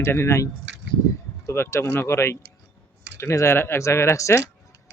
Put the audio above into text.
টানি নাই, খুব একটা মনে করাই টেনে যায় এক জায়গায় রাখছে।